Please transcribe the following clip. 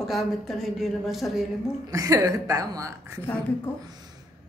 Pagamit ka na hindi naman sarili mo. Tama. Sabi ko.